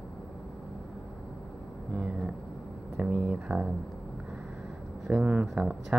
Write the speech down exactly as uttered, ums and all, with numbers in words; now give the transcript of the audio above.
นี่ฮะ จะมีฐาน ซึ่งช่าง